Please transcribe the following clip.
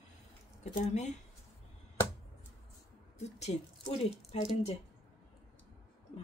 그 다음에 루틴, 뿌리, 밝은제.